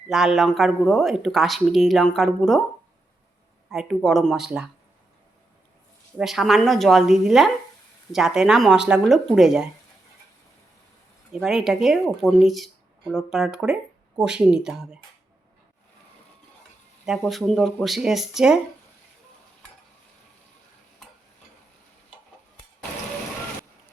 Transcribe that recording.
লাল লঙ্কার গুঁড়ো, একটু কাশ্মীরি লঙ্কার গুঁড়ো আর একটু গরম মশলা। এবার সামান্য জল দিয়ে দিলাম যাতে না মশলাগুলো পুড়ে যায়। এবারে এটাকে ওপর নিচ ওলট পালট করে কষিয়ে নিতে হবে। দেখো সুন্দর কষে এসছে।